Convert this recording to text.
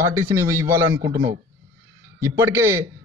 ఆర్టీసీని ఇవ్వాలనుకుంటున్నావు? ఇప్పటికే.